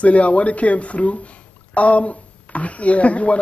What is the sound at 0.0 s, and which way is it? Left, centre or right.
Speech, left.